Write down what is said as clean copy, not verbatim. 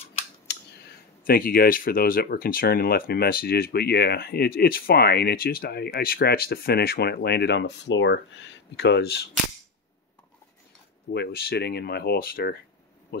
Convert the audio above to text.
Thank you guys for those that were concerned and left me messages. But yeah, it's fine. It's just I scratched the finish when it landed on the floor because the way it was sitting in my holster was.